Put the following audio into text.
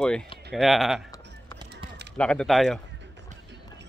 Eh. Kaya lakad na tayo.